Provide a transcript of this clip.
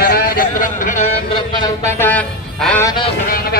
బ్రహ్మణోప.